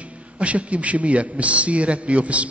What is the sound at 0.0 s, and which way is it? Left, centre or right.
A man's voice, right.